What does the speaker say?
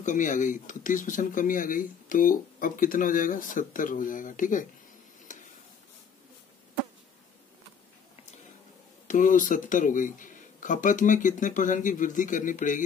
कमी आ गई, तो 30% कमी आ गई, तो अब कितना हो जाएगा, 70 हो जाएगा, ठीक है। तो 70 हो गई। खपत में कितने परसेंट की वृद्धि करनी पड़ेगी?